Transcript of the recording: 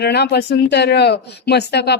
चरणापासून तर मस्तका.